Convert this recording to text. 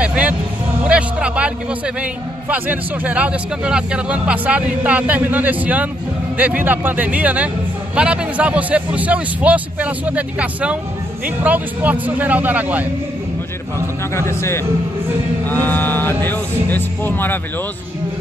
Evento, por este trabalho que você vem fazendo em São Geraldo, esse campeonato que era do ano passado e está terminando esse ano devido à pandemia, né? Parabenizar você por seu esforço e pela sua dedicação em prol do esporte de São Geraldo do Araguaia. Rogério Paulo, só tenho a agradecer a Deus, esse povo maravilhoso.